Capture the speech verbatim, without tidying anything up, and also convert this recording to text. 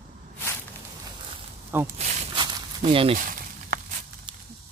เอ้า ไม่ยังนี่